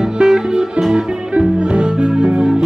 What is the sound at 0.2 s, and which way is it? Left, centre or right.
Music, centre.